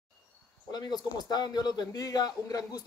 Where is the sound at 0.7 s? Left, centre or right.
Left.